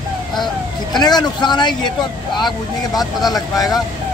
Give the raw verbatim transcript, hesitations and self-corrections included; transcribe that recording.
कितने का नुकसान है ये तो आग बुझने के बाद पता लग पाएगा।